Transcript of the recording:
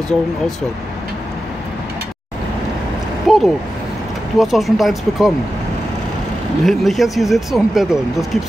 Versorgung ausfällt. Bodo, du hast doch schon deins bekommen. Nicht jetzt hier sitzen und betteln, das gibt's.